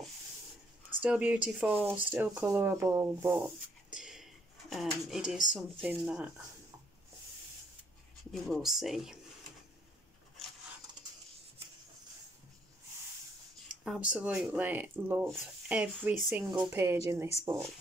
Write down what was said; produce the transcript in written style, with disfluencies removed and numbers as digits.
Still beautiful, still colourable, but it is something that you will see. Absolutely love every single page in this book.